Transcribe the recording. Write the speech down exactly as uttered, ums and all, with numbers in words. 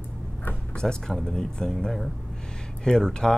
So that's kind of a neat thing there. Head or tie.